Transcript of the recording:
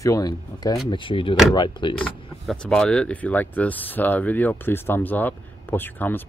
Fueling, okay? Make sure you do that right, please. That's about it. If you like this video, please thumbs up. Post your comments.